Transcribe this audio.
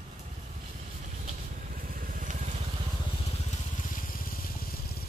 (no speech)